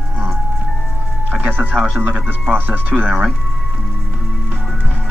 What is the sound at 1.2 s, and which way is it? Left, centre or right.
Music, right.